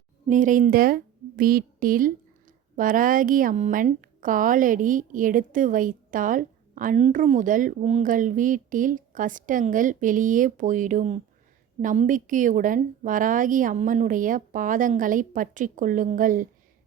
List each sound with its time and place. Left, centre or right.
0.3 s a woman's voice: right